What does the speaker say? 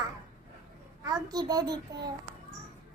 आओ किधर दिते।